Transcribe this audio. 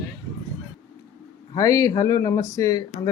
Hi, hello, నమస్తే. అందరు.